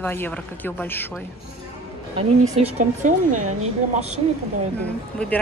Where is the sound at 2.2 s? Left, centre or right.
Right.